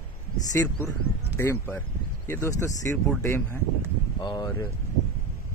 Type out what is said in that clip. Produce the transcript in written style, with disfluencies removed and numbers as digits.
Sirpur dam पर। ये दोस्तों सिरपुर डैम है और।